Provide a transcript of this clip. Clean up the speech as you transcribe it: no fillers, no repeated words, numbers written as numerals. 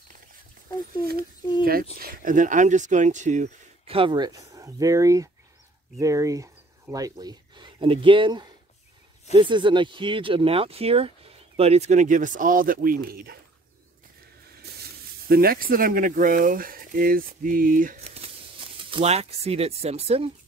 I see the seeds. Okay, and then I'm just going to cover it very, very lightly. And again, this isn't a huge amount here, but it's going to give us all that we need. The next that I'm going to grow is the black seeded Simpson.